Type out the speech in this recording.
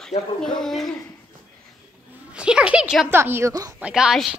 Yeah. He already jumped on you. Oh my gosh.